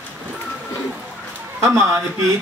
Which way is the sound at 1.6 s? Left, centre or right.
Right.